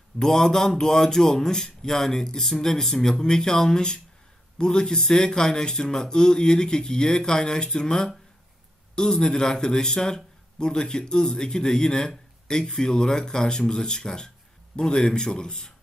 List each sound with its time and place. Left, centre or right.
0.2 s speech: centre